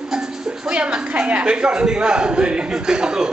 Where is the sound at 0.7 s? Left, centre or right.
Right.